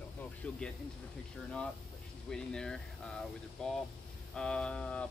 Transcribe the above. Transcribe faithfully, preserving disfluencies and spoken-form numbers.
Don't know if she'll get into the picture or not, but she's waiting there uh, with her ball. Uh,